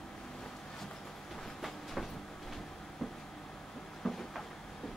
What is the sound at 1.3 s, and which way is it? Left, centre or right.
Train, centre.